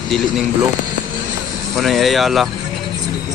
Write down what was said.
Dili ning blue. Mo na Ayala.